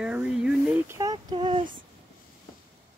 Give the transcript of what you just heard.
Very unique cactus.